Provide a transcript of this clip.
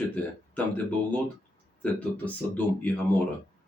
Там, де був Лот, це тобто Содом і Гамора.